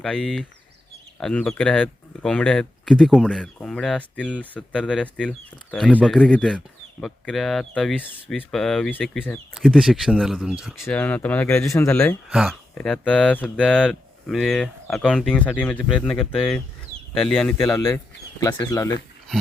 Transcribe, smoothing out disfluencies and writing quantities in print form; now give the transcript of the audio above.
काही अजून बकऱ्या आहेत, कोंबड्या आहेत. किती कोंबड्या आहेत? कोंबड्या असतील 70 तरी असतील, 70. आणि बकरी किती आहेत? बकऱ्या आता 20 20 20 21 आहेत. किती शिक्षण झालं तुमचं? शिक्षण आता माझं ग्रॅज्युएशन झालं आहे. तरी आता सध्या म्हणजे अकाउंटिंगसाठी म्हणजे प्रयत्न करतोय. टॅली आणि ते लावले, क्लासेस लावलेत.